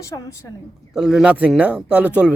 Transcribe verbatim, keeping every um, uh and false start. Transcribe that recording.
সমস্যা নেই। তাহলে নাথিং না, তাহলে চলবে।